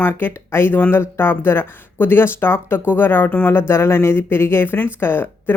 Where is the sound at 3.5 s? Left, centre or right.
Left.